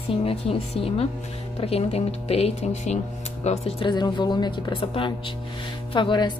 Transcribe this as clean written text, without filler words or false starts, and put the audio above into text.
Aqui em cima, pra quem não tem muito peito, enfim, gosta de trazer um volume aqui pra essa parte, favorece.